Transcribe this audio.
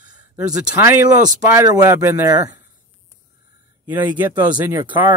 There's a tiny little spider web in there. You know, you get those in your car.